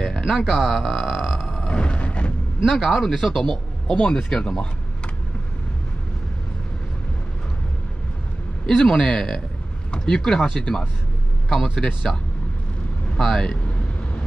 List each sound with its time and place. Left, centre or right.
0.5 s speech: centre
1.3 s a sound: centre
1.7 s music: left
2.6 s speech: centre
3.9 s speech: left
8.6 s speech: centre
13.2 s speech: centre